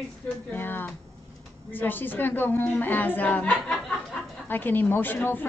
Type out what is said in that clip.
Yeah. So she's going to go home as like an emotional.